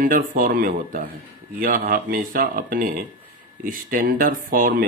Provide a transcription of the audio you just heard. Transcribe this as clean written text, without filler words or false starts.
Standard form में होता है। यह हमेशा अपने स्टैंडर्ड फॉर्म में।